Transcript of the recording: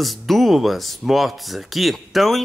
As duas motos aqui estão em